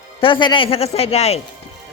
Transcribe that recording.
เธอใส่ได้ ฉันก็ใส่ได้